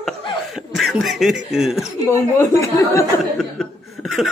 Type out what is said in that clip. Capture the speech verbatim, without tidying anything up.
Buong buo.